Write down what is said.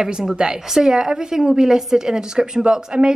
Every single day. So yeah, everything will be listed in the description box. I made